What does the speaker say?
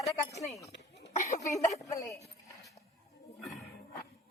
వచ్చినాయి పిండి వస్తలే.